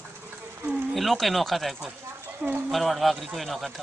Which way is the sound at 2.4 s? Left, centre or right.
Right.